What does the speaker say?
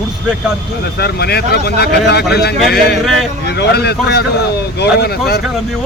ಗುಡಿಸ್ಬೇಕಾದ್ದು. Sir, ಮನೆ ಹತ್ರ ಬಂದಾಗ ಕಸ ಹಾಕ್ಲಿಲ್ಲಂಗೆ ಈ ರೋಡಲ್ಲಿ ಹೆಸರೇ ಅದು ಗೌರವನ ಸರ್? ಅದಕ್ಕೋಸ್ಕರ ನೀವು.